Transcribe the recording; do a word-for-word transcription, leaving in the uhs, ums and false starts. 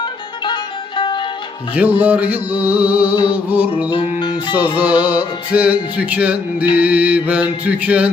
Yıllar yılı vurdum saza, tel tükendi, ben tükendim.